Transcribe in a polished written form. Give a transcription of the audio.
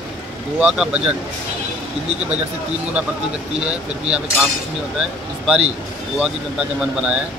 गोवा का बजट दिल्ली के बजट से 3 गुना प्रति व्यक्ति है, फिर भी यहाँ पे काम कुछ नहीं होता है। इस बारी गोवा की जनता ने मन बनाया है।